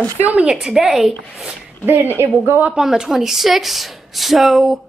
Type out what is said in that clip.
I'm filming it today, then it will go up on the 26th, so.